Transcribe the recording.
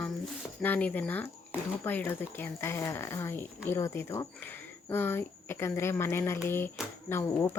ನಾನಿದನ್ನು ಧೂಪ ಇಡೋದಕ್ಕೆ ಅಂತ ಇರೋದಿದು. ಯಾಕಂದರೆ ಮನೆಯಲ್ಲಿ ನಾವು ಓಪನ್.